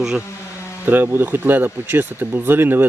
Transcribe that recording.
Вже треба буде хоч леда почистити, бо взагалі не видно.